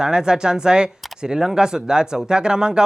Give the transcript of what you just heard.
जाण्याचा चान्स आहे. श्रीलंका सुद्धा चौथ्या क्रमांकावर.